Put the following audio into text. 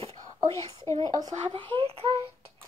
Oh yes, and I also have a haircut.